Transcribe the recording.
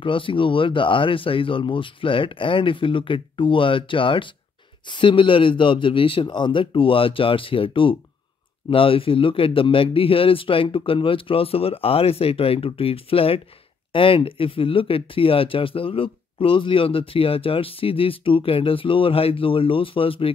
Crossing over, the RSI is almost flat, and if you look at 2-hour charts, similar is the observation on the 2-hour charts here too. Now if you look at the MACD here is trying to converge crossover, RSI trying to treat flat, and if you look at 3-hour charts, now look closely on the 3-hour charts, see these two candles, lower highs, lower lows, first break.